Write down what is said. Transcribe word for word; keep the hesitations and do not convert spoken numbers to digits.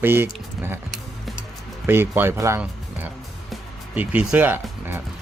ปีกนะฮะ ปีกปล่อยพลังนะครับ ปีกผีเสื้อนะครับ